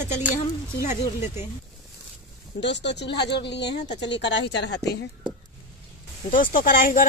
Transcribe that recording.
चलिए हम चूल्हा जोड़ लेते हैं। दोस्तों चूल्हा जोड़ लिए हैं तो चलिए कढ़ाई चढ़ाते हैं। दोस्तों कढ़ाई गरम।